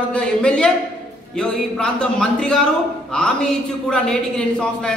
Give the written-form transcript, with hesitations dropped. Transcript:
MLA, ఈ ప్రాంతం మంత్రి గారు హామీ ఇచ్చి కూడా నేటికి 2 సంవత్సరాలు.